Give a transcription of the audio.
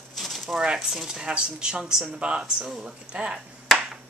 The borax seems to have some chunks in the box. Oh, look at that.